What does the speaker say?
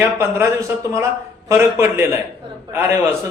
या 15 दिवसात तुम्हाला फरक पडलेला आहे. अरे वा.